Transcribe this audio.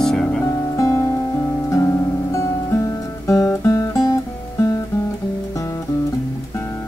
7.